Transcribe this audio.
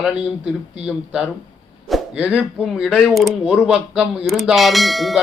பலனையும் திருப்தியும் தரும். எதிர்ப்பும் இடையூறும் ஒரு பக்கம் இருந்தாலும் உங்கள்